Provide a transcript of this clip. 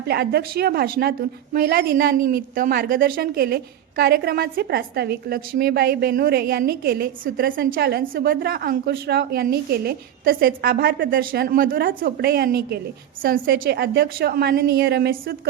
आपल्या अध्यक्षीय भाषणातून महिला दिनानिमित्त मार्गदर्शन केले. कार्यक्रमाचे प्रास्ताविक लक्ष्मीबाई बेनुरे यांनी केले. सूत्रसंचालन सुभद्रा अंकुशराव यांनी केले. तसेच आभार प्रदर्शन मधुरा चोपडे यांनी केले. संस्थेचे अध्यक्ष माननीय रमेश सुतकर.